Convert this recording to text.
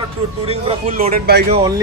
Touring ପୁରା ଫୁଲ୍ loaded bike, only.